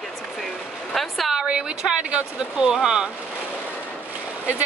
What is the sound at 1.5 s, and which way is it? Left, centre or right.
Speech, centre.